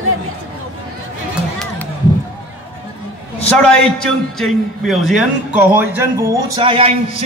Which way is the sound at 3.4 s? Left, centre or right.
Centre.